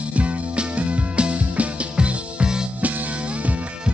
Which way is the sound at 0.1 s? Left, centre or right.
Right.